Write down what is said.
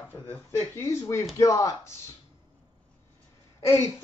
For the Thickies, we've got a